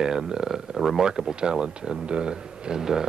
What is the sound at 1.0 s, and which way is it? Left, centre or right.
Speech, centre.